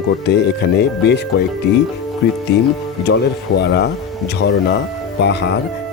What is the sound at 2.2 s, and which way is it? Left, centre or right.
Speech, left.